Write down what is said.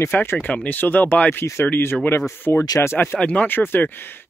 Manufacturing companies, so they'll buy P30s or whatever Ford chassis. I'm not sure if they're